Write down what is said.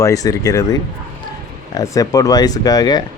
Voice இருக்கிறது. Sheppard வாய்ஸுக்காக.